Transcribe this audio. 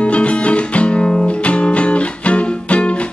(no speech)